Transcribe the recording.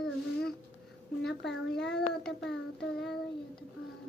Una para un lado, otra para otro lado y otra para